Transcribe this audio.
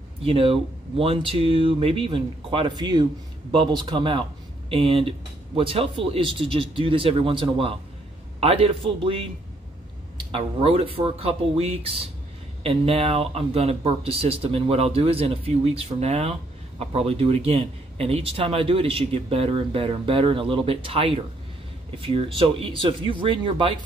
You know, 1, 2, maybe even quite a few bubbles come out. And what's helpful is to just do this every once in a while. I did a full bleed. I rode it for a couple weeks, and now I'm going to burp the system. And what I'll do is in a few weeks from now, I'll probably do it again. And each time I do it, it should get better and better and better and a little bit tighter. If you've ridden your bike